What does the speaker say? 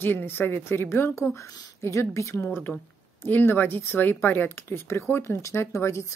Дельный совет ребенку идет бить морду или наводить свои порядки. То есть приходит и начинает наводить.